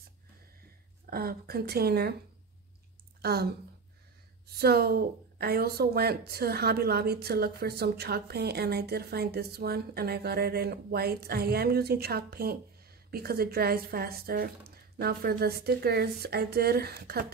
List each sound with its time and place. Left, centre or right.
1.1 s a woman's voice: right
3.2 s speech: right
4.6 s a woman's voice: right